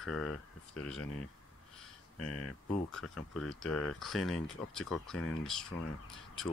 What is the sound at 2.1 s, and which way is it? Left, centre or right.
Speech, left.